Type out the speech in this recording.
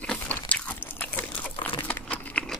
(no speech)